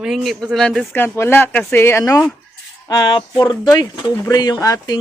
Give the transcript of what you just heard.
Humingi po sila ng discount. Wala kasi ano, pordoy, pobre yung ating